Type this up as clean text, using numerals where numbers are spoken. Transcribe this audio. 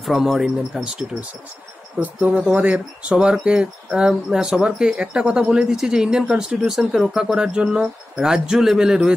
From our Indian constitutions. তো তোমাদের সবারকে একটা কথা বলে দিচ্ছি যে ইন্ডিয়ান কনস্টিটিউশনকে রক্ষা করার জন্য রাজ্য লেভেলে রয়েছে।